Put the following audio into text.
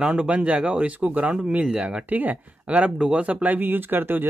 Ground बन जाएगा और इसको ग्राउंड मिल जाएगा, ठीक है। अगर आप डुअल सप्लाई भी यूज करते हो,